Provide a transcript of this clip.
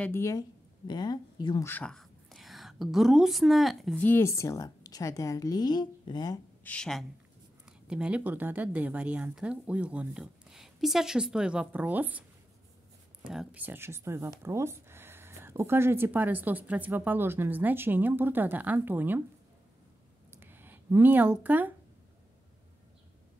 Deyək və yumşaq. Грустно, весело. Kədərli və şən. Deməli, burada da D variantı uyğundur. 56 вопрос. Так, 56 вопрос. Укажите пары слов с противоположным значением. Burada da антоним. Мелко.